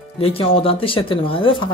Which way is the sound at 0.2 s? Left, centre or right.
Left.